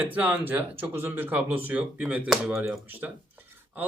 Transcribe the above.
Metre anca. Çok uzun bir kablosu yok. 1 metre civarı yapmışlar.